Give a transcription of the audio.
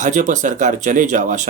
भाजप सरकार चले जाव अशा.